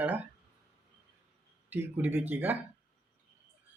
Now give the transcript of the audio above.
Tea ಕುಡಿಬೇಕೀಗ.